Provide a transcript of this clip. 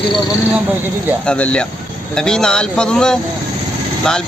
കുഴപ്പമൊന്നും സംഭവിച്ചിട്ടില്ല. അതല്ല. അപ്പൊ ഈ 40.